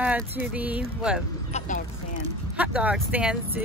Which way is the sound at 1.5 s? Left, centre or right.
Centre.